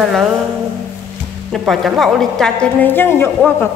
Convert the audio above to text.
Lawm, nws pom cov loj ua li cas ces nws yeej yuav ua kom.